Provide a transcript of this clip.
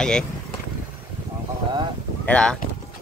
Cái gì? Còn con nữa. Đây là.